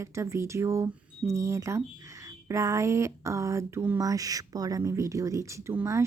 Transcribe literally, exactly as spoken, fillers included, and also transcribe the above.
একটা ভিডিও নিয়ে এলাম। প্রায় দু মাস পর আমি ভিডিও দিচ্ছি, দু মাস।